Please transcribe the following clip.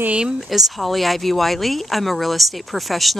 Name is Holly Ivy Wiley. I'm a real estate professional.